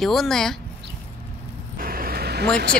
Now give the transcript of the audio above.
Зеленая. Мы вчера